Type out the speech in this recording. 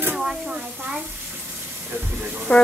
Watch my iPad.